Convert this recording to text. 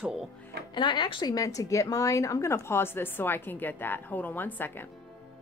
Tool. And I actually meant to get mine. I'm going to pause this so I can get that. Hold on one second.